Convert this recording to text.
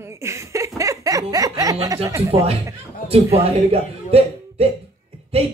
I don't want to jump too far ahead of God. They.